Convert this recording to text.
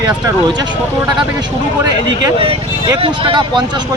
পেঁয়াজটা রয়েছে 17 টাকা থেকে শুরু করে এদিকে 21 টাকা 50 পয়সা।